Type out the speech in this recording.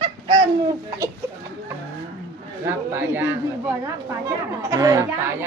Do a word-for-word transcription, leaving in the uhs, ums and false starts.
เอองู รับปลาย่าง บ่รับปลาย่าง ปลา